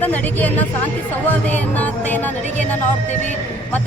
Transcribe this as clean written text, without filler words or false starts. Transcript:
ನಡಿಗೆಯನ್ನು, ಶಾಂತಿ ಸೌಹಾರ್ದತೆಯನ್ನ ನಡಿಗೆಯನ್ನು ನೋಡ್ತೀವಿ. ಮತ್ತು.